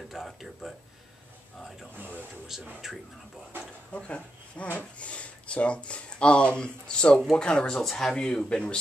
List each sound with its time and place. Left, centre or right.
0.1 s speech: centre
2.5 s speech: centre
3.9 s speech: left